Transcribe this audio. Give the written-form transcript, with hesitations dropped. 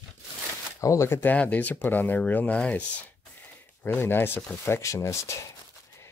Oh, look at that. These are put on there real nice. Really nice, a perfectionist.